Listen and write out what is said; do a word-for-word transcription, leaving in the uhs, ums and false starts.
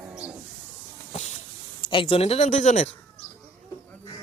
একজনের না দুইজনের?